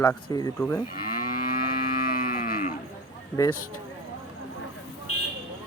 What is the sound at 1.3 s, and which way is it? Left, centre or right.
Livestock, left.